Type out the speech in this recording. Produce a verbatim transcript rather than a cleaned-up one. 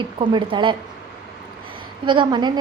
ಇಟ್ಕೊಂಡ್ಬಿಡ್ತಾಳೆ. ಇವಾಗ ಮನೆಯಲ್ಲಿ.